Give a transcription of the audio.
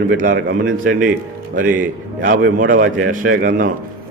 బిడ్డలారా గమనించండి. మరి 53వ అధ్యాయం యెషయా గ్రంథం.